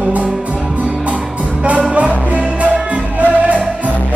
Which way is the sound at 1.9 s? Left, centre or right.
Right.